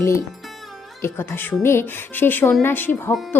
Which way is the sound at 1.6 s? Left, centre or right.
Left.